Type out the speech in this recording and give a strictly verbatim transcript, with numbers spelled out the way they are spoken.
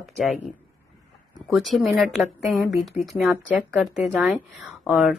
जाएगी। कुछ ही मिनट लगते हैं, बीच बीच में आप चेक करते जाएं और।